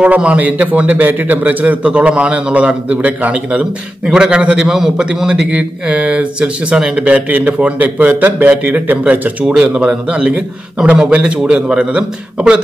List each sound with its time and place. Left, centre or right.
0.0 s a man's voice: right
9.5 s a man's voice: centre